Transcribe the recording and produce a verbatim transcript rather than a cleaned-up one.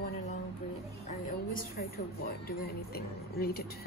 On a long break, I always try to avoid doing anything related to.